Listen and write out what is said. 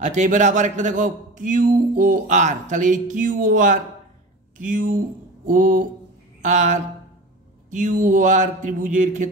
আচ্ছা, এবারে আবার একটা দেখো QOR, তাহলে এই QOR ত্রিভুজের ক্ষেত্রে।